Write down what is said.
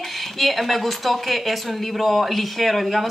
Y me gustó que es un libro ligero, digamos.